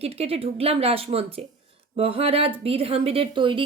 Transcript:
Ticket কেটে ঢুকলাম রাসমঞ্চে। মহারাজ বীর হাম্বিরের তৈরি।